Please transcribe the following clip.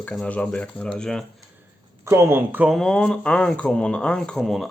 Tokena żaby jak na razie. Common, common, uncommon, uncommon.